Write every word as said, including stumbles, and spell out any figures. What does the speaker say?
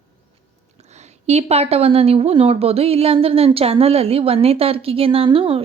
ಈ ಪಾಠವನ್ನು ನೀವು ನೋಡ್ಬೋದು. ಇಲ್ಲಾಂದರೆ ನನ್ನ ಚಾನಲಲ್ಲಿ ಒಂದನೇ ತಾರೀಕಿಗೆ ನಾನು.